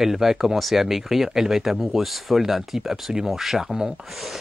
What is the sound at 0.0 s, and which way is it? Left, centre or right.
Speech, centre.